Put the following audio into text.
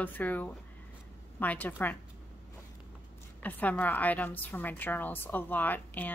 Through my different ephemera items for my journals a lot,